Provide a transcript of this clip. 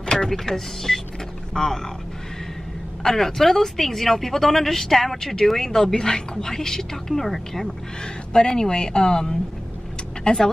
Her because I don't know. It's one of those things, you know, people don't understand what you're doing. They'll be like, why is she talking to her camera? But anyway, as I was